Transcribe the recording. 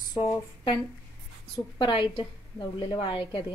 Soft and സൂപ്പറായിട്ട് ഉള്ളിൽ വാഴയ്ക്ക് അധികം.